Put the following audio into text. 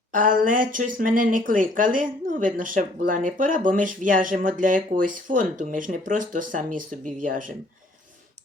Але щось мене не кликали. Ну, видно, ще була не пора, бо ми ж в'яжемо для якогось фонду, ми ж не просто самі собі в'яжемо.